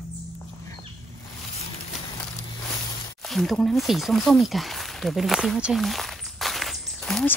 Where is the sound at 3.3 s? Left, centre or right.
Centre.